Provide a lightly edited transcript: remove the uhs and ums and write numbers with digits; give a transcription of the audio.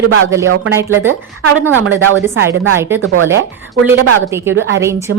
ഒരു ഭാഗമല്ലേ ഓപ്പൺ ആയിട്ടുള്ളത്, അവിടുന്ന് നമ്മളിതാ ഒരു സൈഡിൽ നിന്നായിട്ട് ഇതുപോലെ ഉള്ളിലെ ഭാഗത്തേക്ക് ഒരു 1/2 ഇഞ്ച്.